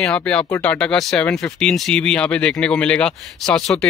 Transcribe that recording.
यहाँ पे आपको टाटा का 715C भी यहाँ पे देखने को मिलेगा, 713।